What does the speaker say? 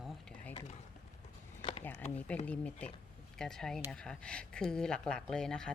เดี๋ยวให้ดู อย่างอันนี้เป็น limited ก็ใช่นะคะ คือหลักๆเลยนะคะ